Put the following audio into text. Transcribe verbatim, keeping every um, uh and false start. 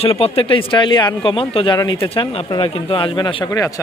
আসলে প্রত্যেকটা স্টাইলই আনকমন, তো যারা নিতে চান আপনারা কিন্তু আসবেন আশা করি। আচ্ছা।